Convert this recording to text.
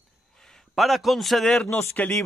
Para concedernos que libres